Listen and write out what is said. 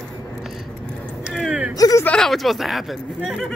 This is not how it's supposed to happen.